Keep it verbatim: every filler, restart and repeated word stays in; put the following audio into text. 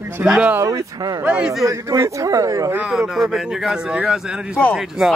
No, we turned. Crazy. We turned. No, no, man. Your guys, your guys' energy's contagious. No.